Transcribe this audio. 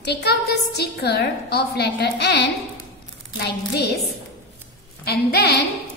Take out the sticker of letter N like this and then